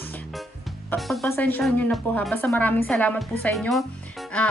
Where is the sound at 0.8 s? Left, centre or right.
Centre.